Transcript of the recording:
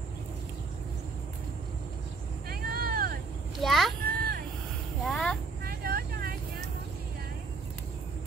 Anh ơi. Dạ. Dạ. Hai đứa cho hai chị ăn gì vậy?